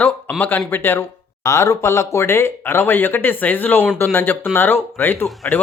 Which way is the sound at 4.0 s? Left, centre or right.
Left.